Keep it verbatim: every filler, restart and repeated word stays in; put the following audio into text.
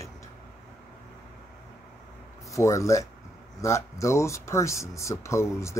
For let not those persons suppose